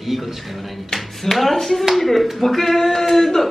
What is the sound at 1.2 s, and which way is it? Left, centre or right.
A man's voice, centre.